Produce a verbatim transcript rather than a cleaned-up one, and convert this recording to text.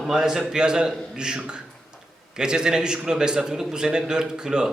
Maalesef piyasa düşük. Geçen sene üç kilo bez satıyorduk, bu sene dört kilo.